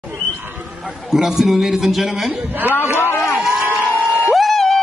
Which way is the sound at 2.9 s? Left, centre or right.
Left.